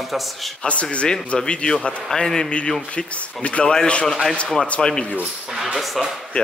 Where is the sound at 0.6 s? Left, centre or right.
Left.